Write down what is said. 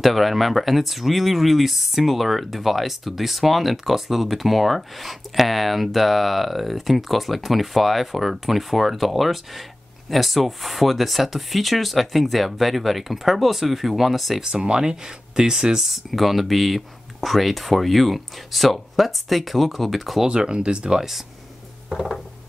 Whatever I remember, and it's really, really similar device to this one. It costs a little bit more, and I think it costs like $25 or $24. And so for the set of features, I think they are very, very comparable. So if you want to save some money, this is gonna be great for you. So let's take a look a little bit closer on this device.